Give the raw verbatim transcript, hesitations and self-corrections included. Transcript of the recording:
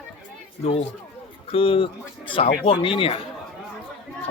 ดูคือเสาพวกนี้เนี่ย